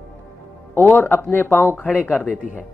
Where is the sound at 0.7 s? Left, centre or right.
Left.